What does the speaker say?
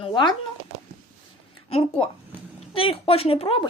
Ну ладно. Мурко, ти хоч не пробуй.